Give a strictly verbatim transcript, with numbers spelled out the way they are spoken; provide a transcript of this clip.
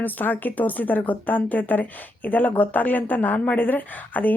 ಹಾಕಿ ತೋರಿಸಿದ್ದಾರೆ ಗೊತ್ತಾ ಅಂತ ಹೇಳ್ತಾರೆ. ಇದೆಲ್ಲ ಗೊತ್ತಾಗಲಿ ಅಂತ ನಾನು ಮಾಡಿದರೆ ಅದು.